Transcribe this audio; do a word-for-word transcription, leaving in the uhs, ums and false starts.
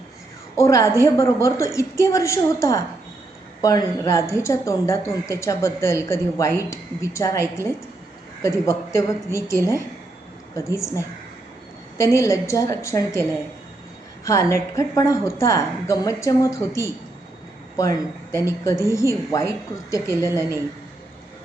ओ, राधेबरोबर तो इतके वर्ष होता, पण राधेच्या तोंडातून त्याच्याबद्दल कधी वाईट विचार ऐकलेत? कधी वक्तव्य कधी केलं आहे? कधीच नाही. त्यांनी लज्जारक्षण केलं आहे. हा नटखटपणा होता, गंमत जम्मत होती, पण त्यांनी कधीही वाईट कृत्य केलेलं नाही.